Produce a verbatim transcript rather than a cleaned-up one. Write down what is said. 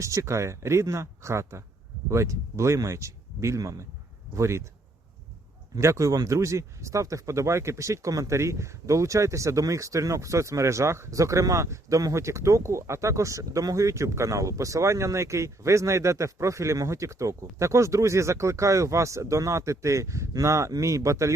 Чекає рідна хата, ледь блимаючи більмами воріт. Дякую вам, друзі. Ставте вподобайки, пишіть коментарі, долучайтеся до моїх сторінок в соцмережах, зокрема до мого Тіктоку, а також до мого YouTube каналу, посилання на який ви знайдете в профілі мого Тіктоку. Також, друзі, закликаю вас донатити на мій батальйон.